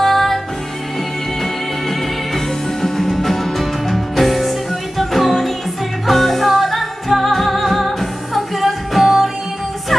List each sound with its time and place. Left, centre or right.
0.0 s music: centre
2.8 s music: centre